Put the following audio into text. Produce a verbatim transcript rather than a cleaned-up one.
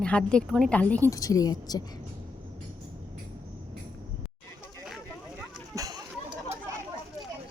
হাত দিয়ে একটুখানি টানলেই কিন্তু ছিঁড়ে যাচ্ছে।